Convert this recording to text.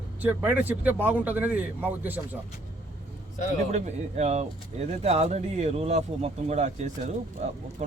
బయట చెప్తే బాగుంటుంది అనేది మా ఉద్దేశం సార్. అంటే ఇప్పుడు ఏదైతే already rule of మొత్తం కూడా చేశారు.